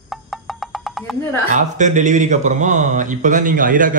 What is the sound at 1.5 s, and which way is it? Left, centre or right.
Speech, right.